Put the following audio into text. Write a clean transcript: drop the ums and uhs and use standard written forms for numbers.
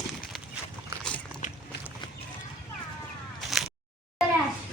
চলে আস।